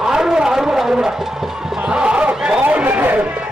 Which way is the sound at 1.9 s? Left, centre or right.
Right.